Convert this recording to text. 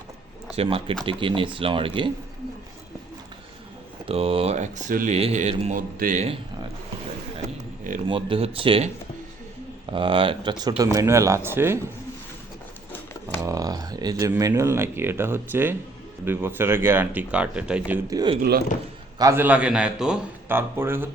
সে market থেকে নিয়েছিলাম আর কি। তো অ্যাকচুয়ালি এর মধ্যে হচ্ছে একটা ছোট ম্যানুয়াল আছে। এই যে ম্যানুয়াল নাকি, এটা হচ্ছে 2 বছরের গ্যারান্টি কার্ড। এটাই যেহেতু এগুলো কাজে লাগে না এত। তারপরে হচ্ছে।